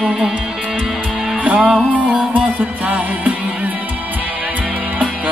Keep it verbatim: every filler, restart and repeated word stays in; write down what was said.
เขา บ่สนใจ